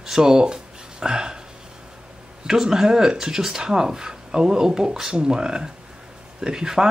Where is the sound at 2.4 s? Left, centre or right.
Centre.